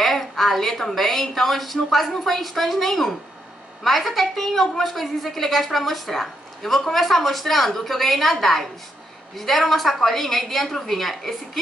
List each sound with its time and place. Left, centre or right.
0.0 s a woman's voice: centre